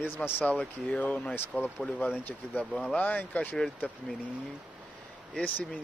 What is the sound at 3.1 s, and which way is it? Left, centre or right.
Speech, left.